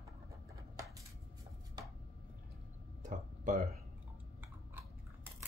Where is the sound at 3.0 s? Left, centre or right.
Right.